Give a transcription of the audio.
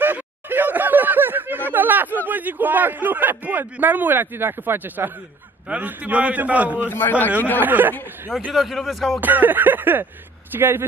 Dar lasă-mă, bă, zic cum fac, nu mai pot. Dar nu mă uit la tine dacă faci așa. Dar nu te mai uita, Eu nu te văd. Eu nu te văd. Eu închid ochii, nu vezi că am ochelari. Știi care e?